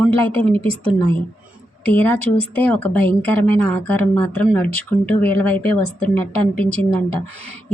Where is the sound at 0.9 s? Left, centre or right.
Centre.